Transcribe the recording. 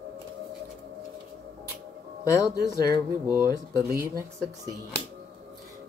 Well-deserved rewards. Believe and succeed.